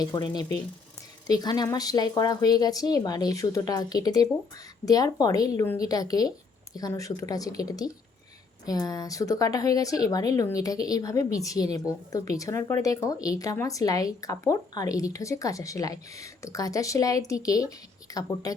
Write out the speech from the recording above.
করে নেবে। তো এখানে আমার সেলাই করা হয়ে গেছে। এবারে সুতোটা কেটে দেব। দেওয়ার পরে লুঙ্গিটাকে, এখানেও সুতোটা আছে কেটে দিই। সুতো কাটা হয়ে গেছে। এবারে লুঙ্গিটাকে এইভাবে বিছিয়ে নেব। তো বিছানোর পরে দেখো এইটা আমার সেলাই কাপড় আর এদিকটা হচ্ছে কাঁচা সেলাই। তো কাঁচা সেলাইয়ের দিকে এই কাপড়টা।